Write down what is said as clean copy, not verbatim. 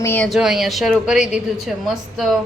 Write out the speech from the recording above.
મમ્મીએ જો અહીંયા શરૂ કરી દીધું છે મસ્ત.